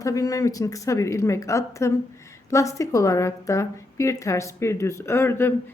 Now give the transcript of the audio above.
Atabilmem için kısa bir ilmek attım. Lastik olarak da bir ters bir düz ördüm.